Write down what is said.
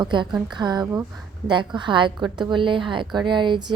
ওকে এখন খাওয়াবো। দেখো হাই করতে বললে হাই করে। আর এই যে।